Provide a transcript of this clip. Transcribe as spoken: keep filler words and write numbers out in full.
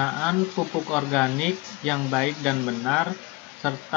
Pupuk organik yang baik dan benar, serta.